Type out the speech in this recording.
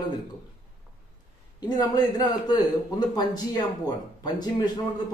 നിൽക്കും. ഇനി നമ്മൾ ഇതിനകത്ത് ഒന്ന് പഞ്ച് ചെയ്യാൻ പോവാണ്. പഞ്ചിങ് മെഷീനോട്.